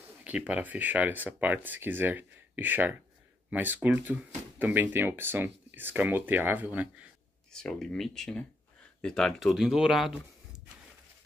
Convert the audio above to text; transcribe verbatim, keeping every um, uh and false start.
Aqui para fechar essa parte, se quiser deixar mais curto, também tem a opção escamoteável, né? Esse é o limite, né? Detalhe todo em dourado.